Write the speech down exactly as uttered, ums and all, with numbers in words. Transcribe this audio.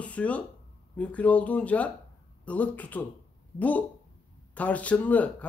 Suyu mümkün olduğunca ılık tutun. Bu tarçınlı.